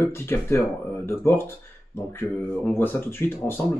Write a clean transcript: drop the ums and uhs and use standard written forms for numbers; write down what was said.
Le petit capteur de porte. Donc on voit ça tout de suite ensemble.